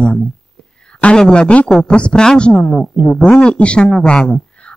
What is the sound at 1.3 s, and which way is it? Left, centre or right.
Speech, left.